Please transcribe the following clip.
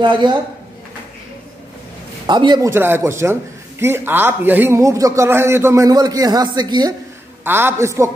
आ गया। अब ये पूछ रहा है क्वेश्चन कि आप यही मूव जो कर रहे हैं ये तो मैनुअल किए, हाथ से किए, आप इसको।